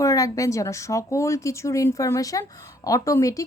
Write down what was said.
করে রাখবেন যেন সকল কিছুর ইনফরমেশান অটোমেটিক।